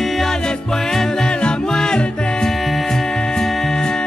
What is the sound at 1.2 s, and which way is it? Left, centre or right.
Music, left.